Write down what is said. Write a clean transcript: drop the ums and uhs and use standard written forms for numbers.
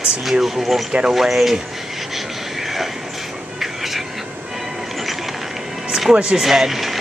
It's you who won't get away. I haven't forgotten. Squish his head.